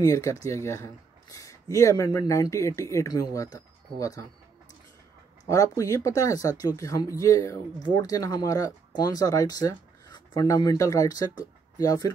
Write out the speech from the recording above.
Year कर दिया गया है। ये अमेंडमेंट 1988 में हुआ था। और आपको ये पता है साथियों कि हम ये वोट देना हमारा कौन सा राइट्स है, फंडामेंटल राइट्स है या फिर।